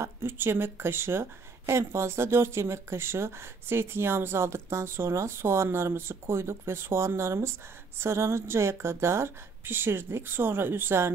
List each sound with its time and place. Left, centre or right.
0.0 s speech: right